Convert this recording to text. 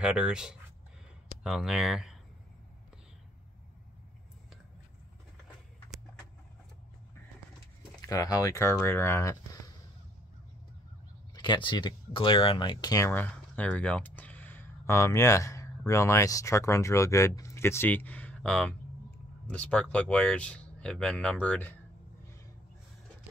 Headers down there. Got a Holley carburetor on it. I can't see the glare on my camera. There we go. Yeah, real nice. Truck runs real good. You can see the spark plug wires have been numbered.